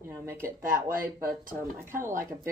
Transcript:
You know, make it that way, but I kind of like a